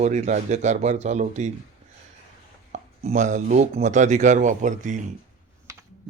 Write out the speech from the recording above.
राज्यकारभार चालवतील, लोक मताधिकार वापरतील.